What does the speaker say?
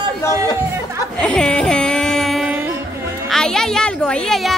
Ahí hay algo, ahí hay algo.